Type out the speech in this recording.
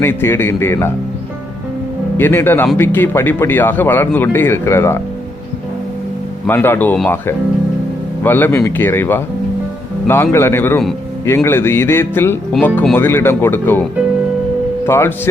தேடுகின்றேனா? என்னிடம் நம்பிக்கை படிப்படியாக வளர்ந்து கொண்டே இருக்கிறதா? மன்றாடுவோமாக. வல்லமை மிக்க இறைவா, நாங்கள் அனைவரும் எங்களது இதயத்தில் உமக்கு முதலிடம் கொடுக்கவும் தாழ்ச்சி.